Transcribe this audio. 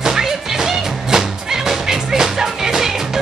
Are you dizzy? That always makes me so dizzy.